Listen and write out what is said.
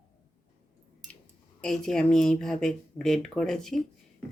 এই যে আমি এইভাবে গ্রেট করেছি।